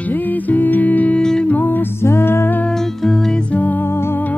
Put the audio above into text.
Jésus, mon seul trésor.